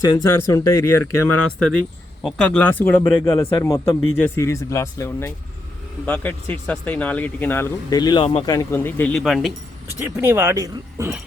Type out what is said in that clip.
Sensors ఉంటాయి, rear camera వస్తుంది. ఒక్క గ్లాస్ కూడా బ్రేక్ కాలేదు సార్, మొత్తం బీజే సిరీస్ గ్లాసులే ఉన్నాయి. బకెట్ సీట్స్ వస్తాయి నాలుగిటికి నాలుగు. ఢిల్లీలో అమ్మకానికి ఉంది, ఢిల్లీ బండి. స్టెప్ని వాడి.